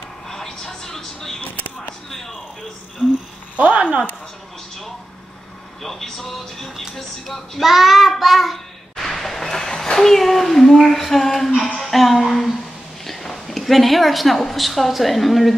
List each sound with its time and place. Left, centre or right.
0.3 s television: centre
3.0 s a sound: centre
3.5 s speech: right
5.8 s speech: centre
7.6 s a woman's voice: centre
8.9 s a sound: centre
9.9 s a woman's voice: centre
13.0 s a sound: centre
14.4 s a woman's voice: centre